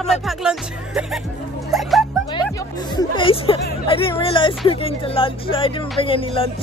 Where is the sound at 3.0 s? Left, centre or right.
Centre.